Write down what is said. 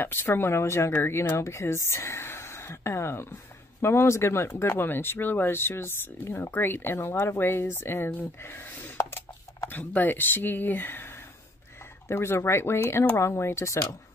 From when I was younger, you know, because my mom was a good woman. She really was. She was, you know, great in a lot of ways, but there was a right way and a wrong way to sew.